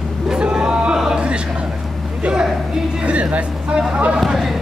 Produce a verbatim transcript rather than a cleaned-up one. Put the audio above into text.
ですよね。クでしかない。クでじゃないですか。